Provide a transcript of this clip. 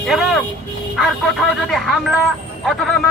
এবং আর কোথাও যদি হামলা অথবা।